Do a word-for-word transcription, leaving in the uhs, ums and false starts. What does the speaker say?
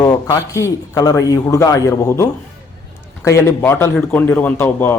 ಕಾಕಿ colour ಈ ಹುಡುಗ ಆಗಿರಬಹುದು. ಕೈಯಲ್ಲಿ ಬಾಟಲ್ ಹಿಡ್ಕೊಂಡಿರುವಂತ ಒಬ್ಬ.